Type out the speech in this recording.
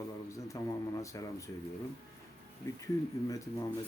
Tamamına selam söylüyorum. Bütün ümmeti Muhammed.